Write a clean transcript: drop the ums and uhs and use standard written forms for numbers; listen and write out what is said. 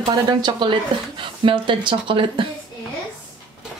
Para dang chocolate. Melted chocolate. This is.